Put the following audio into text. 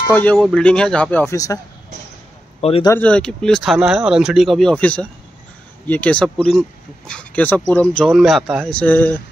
तो ये वो बिल्डिंग है जहाँ पे ऑफिस है, और इधर जो है कि पुलिस थाना है और अंसडी का भी ऑफिस है। ये केशवपुरम जोन में आता है, इसे।